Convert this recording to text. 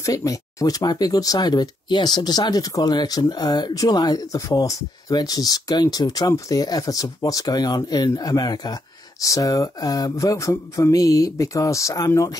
Fit me, which might be a good side of it. Yes, I've decided to call an election July the 4th, which is going to trump the efforts of what's going on in America. So vote for me, because I'm not